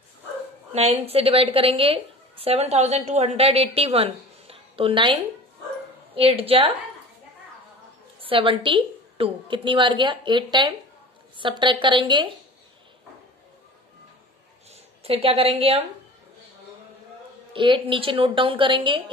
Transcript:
9 से डिवाइड करेंगे 7281, तो 9 8 जा 72, कितनी बार गया? 8 टाइम। सब्ट्रैक्ट करेंगे, फिर क्या करेंगे हम? 8 नीचे नोट डाउन करेंगे।